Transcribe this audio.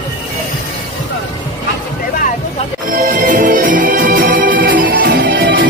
(no speech)